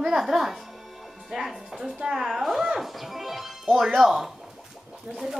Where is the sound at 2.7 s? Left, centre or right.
Centre.